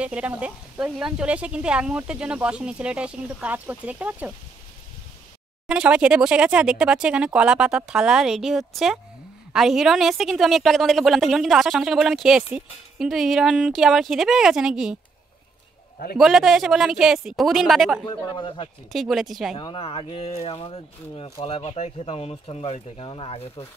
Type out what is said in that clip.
ছেলেটার মধ্যে। তো হিরণ চলে এসে কিন্তু এক মুহূর্তের জন্য বসেনি, ছেলেটা এসে কিন্তু কাজ করছে, দেখতে পাচ্ছ? এখানে সবাই খেতে বসে গেছে, আর দেখতে পাচ্ছ এখানে কলা পাতার থালা রেডি হচ্ছে। আর হিরণ এসে কিন্তু আমি একটু আগে তোমাদেরকে বললাম, তো হিরণ কিন্তু আসার সঙ্গে সঙ্গে বললাম আমি খেয়ে এসেছি, কিন্তু হিরণ কি আবার খিদে পেয়ে গেছে নাকি? বললে তো এসে বললে আমি খেয়ে এসেছি বহুদিন বাদে। ঠিক বলেছিস ভাই। কেননা আগে আমাদের কলা পাতায় খেতাম অনুষ্ঠান বাড়িতে, কেননা আগে তো।